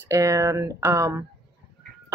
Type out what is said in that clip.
And